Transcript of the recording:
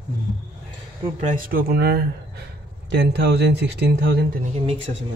তোৰ প্ৰাইচটো আপোনাৰ 10,000, 16,000 তেনেকৈ মিক্স আছে।